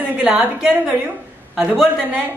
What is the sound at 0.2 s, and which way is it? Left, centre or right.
Speech, centre.